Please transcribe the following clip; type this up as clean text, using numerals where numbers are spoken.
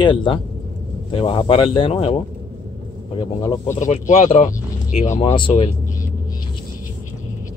Izquierda, te vas a parar de nuevo para que ponga los 4x4 y vamos a subir.